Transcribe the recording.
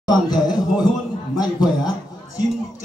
Toàn thể hội hôn mạnh khỏe. Xin.